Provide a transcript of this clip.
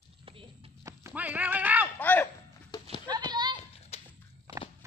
มาอีกแล้วมาอีกแล้ว ไป ไปเลย